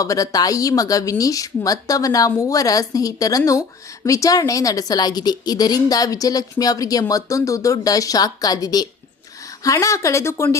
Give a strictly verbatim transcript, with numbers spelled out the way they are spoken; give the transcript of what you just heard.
ಅವರ ತಾಯಿ, ಮಗ ವಿನೀಶ್ ಮತ್ತವನ ಮೂವರ ಸ್ನೇಹಿತರನ್ನು ವಿಚಾರಣೆ ನಡೆಸಲಾಗಿದೆ. ಇದರಿಂದ ವಿಜಯಲಕ್ಷ್ಮಿ ಅವರಿಗೆ ಮತ್ತೊಂದು ದೊಡ್ಡ ಶಾಕ್ ಕಾದಿದೆ. ಹಣ ಕಳೆದುಕೊಂಡಿದ್ದ.